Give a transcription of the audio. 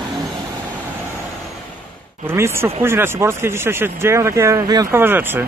Burmistrzu, w Kuźni Raciborskiej dzisiaj się dzieją takie wyjątkowe rzeczy.